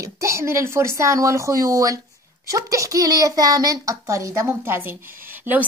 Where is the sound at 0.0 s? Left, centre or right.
Right.